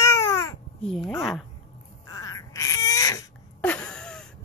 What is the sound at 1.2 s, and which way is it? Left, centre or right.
Speech, centre.